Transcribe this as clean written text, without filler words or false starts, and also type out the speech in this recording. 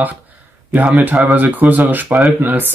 Wir haben hier teilweise größere Spalten als